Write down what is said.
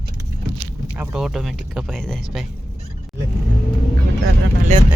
આપણો ઓટોમેટિક કપાઈ જાય છે ભાઈ. ખટારાના લેતા.